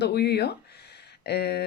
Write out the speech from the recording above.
uyuyor.